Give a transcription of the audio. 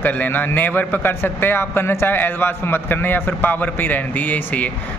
कर लेना। नेवर पे कर सकते हैं आप, करना चाहे एलवास पे मत करना या फिर पावर पे ही रहने दीजिए, यही सही है।